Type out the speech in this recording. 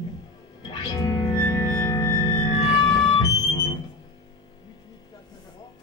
(no speech)